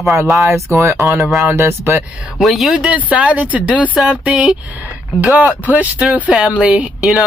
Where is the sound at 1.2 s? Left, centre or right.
Centre.